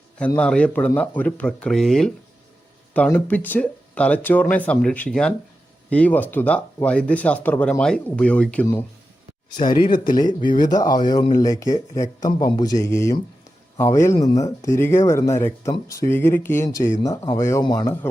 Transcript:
എന്നറിയപ്പെടുന്ന ഒരു പ്രക്രിയയിൽ തണുപ്പിച്ച് തലച്ചോറിനെ സംരക്ഷിക്കാൻ ഈ വസ്തുത വൈദ്യശാസ്ത്രപരമായി ഉപയോഗിക്കുന്നു. ശരീരത്തിലെ വിവിധ അവയവങ്ങളിലേക്ക് രക്തം പമ്പു ചെയ്യുകയും അവയിൽ നിന്ന് തിരികെ വരുന്ന രക്തം സ്വീകരിക്കുകയും ചെയ്യുന്ന അവയവമാണ്.